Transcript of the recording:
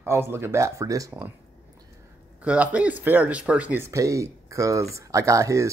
I was looking back for this one. Because I think it's fair this person gets paid because I got his.